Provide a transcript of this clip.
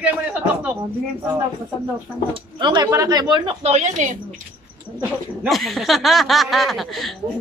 Bigay mo na sa tuktok. Oh, bigay mo sandok, sandok, sandok. Okay, para kay Bornok daw yan eh. No, magdasal.